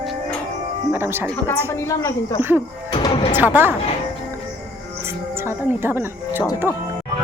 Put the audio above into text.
Madam sari পরেছে। নিলাম না কিন্তু। ছাতা ছাতা নিতে হবে না, চল তো।